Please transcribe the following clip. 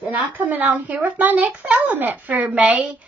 And I'm coming on here with my next element for May.